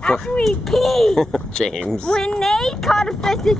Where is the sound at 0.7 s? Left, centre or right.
Centre.